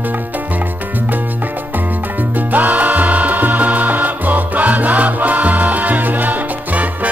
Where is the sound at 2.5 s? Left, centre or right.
Right.